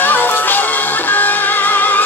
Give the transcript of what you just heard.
(no speech)